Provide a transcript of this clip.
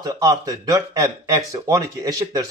Artı 4m eksi 12 eşittir.